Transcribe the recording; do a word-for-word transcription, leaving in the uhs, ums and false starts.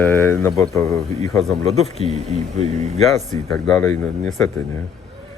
No bo to i chodzą lodówki, i, i gaz i tak dalej, no niestety, nie?